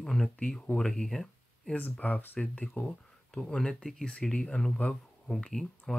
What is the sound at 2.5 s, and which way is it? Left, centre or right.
Speech, left.